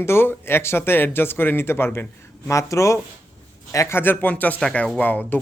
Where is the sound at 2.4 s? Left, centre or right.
Left.